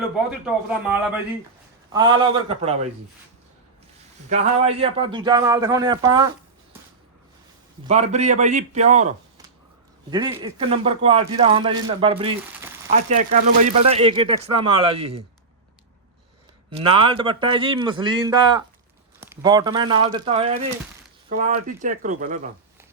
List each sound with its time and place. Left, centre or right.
0.4 s a man's voice: centre
4.3 s a man's voice: centre
7.9 s a man's voice: right
16.7 s a man's voice: centre